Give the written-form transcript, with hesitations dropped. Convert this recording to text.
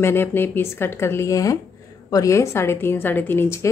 मैंने अपने piece cut कर लिए हैं और ये 3.5 3.5 इंच के।